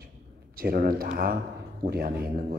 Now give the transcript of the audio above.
재료는 다 우리 안에 있는.